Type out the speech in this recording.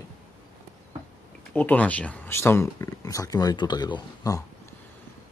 おとなしいやん。下、さっきまで言っとったけど。なあ。